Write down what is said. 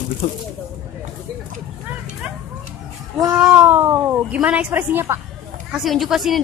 Wow, gimana ekspresinya, Pak? Kasih unjuk ke sini.